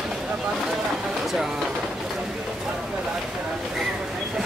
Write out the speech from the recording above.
अच्छा, हाँ।